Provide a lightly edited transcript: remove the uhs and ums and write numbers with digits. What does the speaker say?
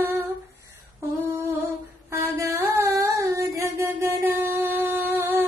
ಓ ಅಗಾಧ ಗಗನ.